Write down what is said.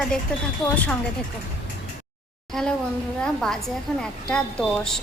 দেখতে থাকো, সঙ্গে থেকো। হ্যালো বন্ধুরা, বাজে এখন 1:10।